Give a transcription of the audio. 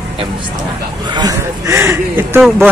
M setengah. Itu.